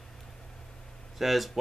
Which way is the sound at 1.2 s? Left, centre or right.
Centre.